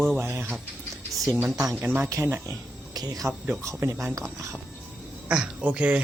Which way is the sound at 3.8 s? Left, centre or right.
Right.